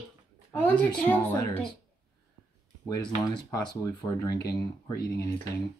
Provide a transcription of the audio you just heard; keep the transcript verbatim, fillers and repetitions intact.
These I want to tell are small something. letters. Wait as long as possible before drinking or eating anything.